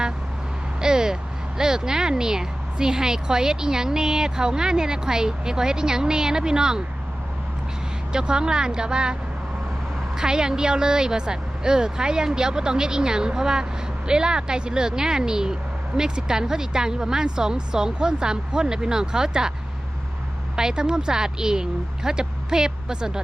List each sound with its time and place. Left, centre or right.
0.8 s speech: centre
8.1 s a woman's voice: right
10.2 s a woman's voice: centre
20.6 s speech: centre